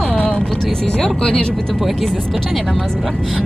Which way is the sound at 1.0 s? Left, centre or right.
Centre.